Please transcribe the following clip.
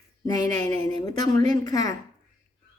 ไหนไหนไหนไหนไม่ต้องมาเล่นค่ะ